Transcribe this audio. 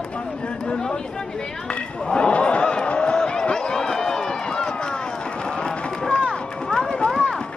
다음에 너야!